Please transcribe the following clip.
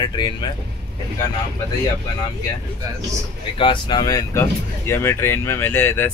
Train में। इनका नाम बताइए, आपका नाम क्या है? विकास। विकास नाम है इनका। ये हमें ट्रेन में मिले इधर।